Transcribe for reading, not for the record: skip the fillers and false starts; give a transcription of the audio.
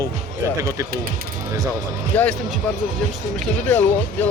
tego typu zachowań. Ja jestem Ci bardzo wdzięczny. Myślę, że wielu, wielu.